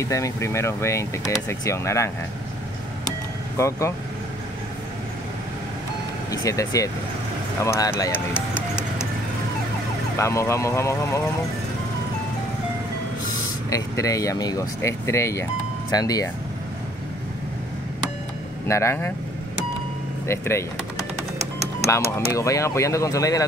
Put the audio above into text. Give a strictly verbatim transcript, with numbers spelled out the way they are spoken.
De mis primeros veinte, qué decepción. Naranja, coco y siete siete. Vamos a darla ya, amigos. Vamos, vamos, vamos, vamos, vamos. Estrella, amigos, estrella. Sandía. Naranja. Estrella. Vamos, amigos, vayan apoyando con su like de la